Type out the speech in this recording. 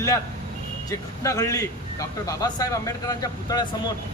जिल्ह्यात जे घटना घडली डॉक्टर बाबासाहेब आंबेडकरांच्या पुतळ्यासमोर.